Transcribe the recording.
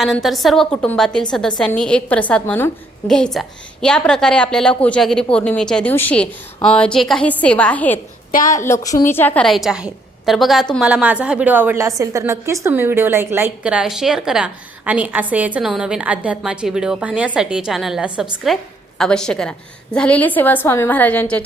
त्यानंतर सर्व कुटुंबातील सदस्यांनी एक प्रसाद म्हणून घ्यायचा. या प्रकारे आपल्याला कोजागिरी पौर्णिमेच्या दिवशी जे काही सेवा आहेत त्या लक्ष्मीच्या करायच्या आहेत. तर बघा, तुम्हाला माझा हा व्हिडिओ आवडला असेल तर नक्कीच तुम्ही व्हिडिओला एक लाईक करा, शेअर करा आणि असेच नवनवीन अध्यात्माचे व्हिडिओ पाहण्यासाठी चॅनलला सबस्क्राईब अवश्य करा. झालेली सेवा स्वामी महाराजांच्या.